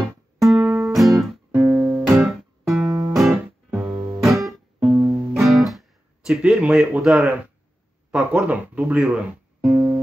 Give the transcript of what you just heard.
Теперь мы удары по аккордам дублируем.